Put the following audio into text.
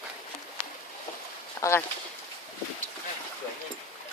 เอากัน